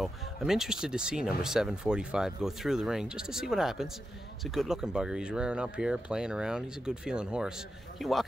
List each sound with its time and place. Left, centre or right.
0.0 s speech: centre